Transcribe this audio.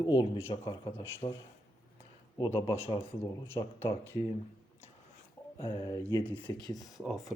Olmayacak arkadaşlar. O da başarısız olacak ta ki 7-8 asır.